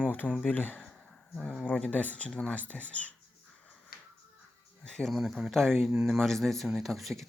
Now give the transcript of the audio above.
Автомобілі вроді 10 чи 12 тисяч. Фірму не пам'ятаю, і нема різниці, вони і так всі.